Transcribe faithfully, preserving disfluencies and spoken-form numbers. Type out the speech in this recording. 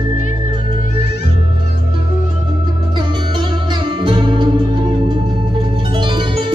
(no speech)